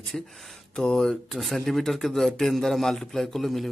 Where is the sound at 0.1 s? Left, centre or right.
Left.